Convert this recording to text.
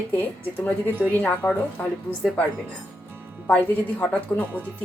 যে তোমরা যদি তৈরি না করো তাহলে বুঝতে পারবে না। বাড়িতে যদি হঠাৎ কোনো অতিথি।